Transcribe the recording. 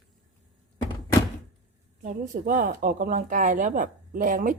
เรารู้สึกว่าออกกำลังกายแล้วแบบแรงไม่